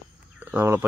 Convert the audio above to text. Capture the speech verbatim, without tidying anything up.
നമ്മളപ്പോൾ.